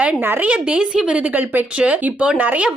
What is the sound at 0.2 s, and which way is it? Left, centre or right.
Speech, right.